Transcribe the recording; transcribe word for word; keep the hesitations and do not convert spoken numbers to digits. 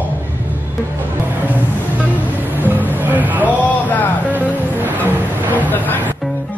Bra där!